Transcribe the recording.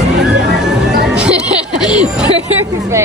Perfect.